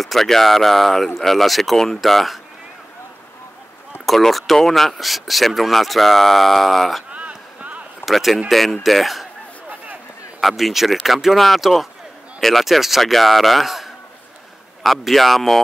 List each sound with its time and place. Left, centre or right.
0.0 s speech: centre
4.0 s speech: centre
7.1 s a sound: right
8.0 s speech: centre
10.4 s speech: centre